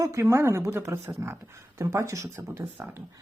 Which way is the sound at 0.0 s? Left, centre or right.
Right.